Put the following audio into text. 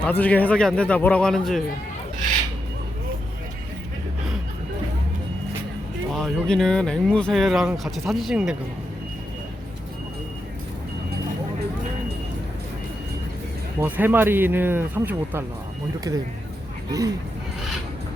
나도 지금 해석이 안 된다, 뭐라고 하는지. 와, 여기는 앵무새랑 같이 사진 찍는 데인가 봐. 뭐 세 마리는 35달러 뭐 이렇게 돼 있네.